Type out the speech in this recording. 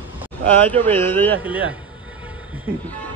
આ જો બે લે.